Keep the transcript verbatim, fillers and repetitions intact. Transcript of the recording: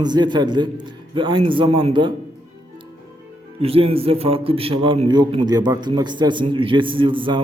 Yeterli ve aynı zamanda üzerinizde farklı bir şey var mı yok mu diye baktırmak isterseniz ücretsiz yıldızname.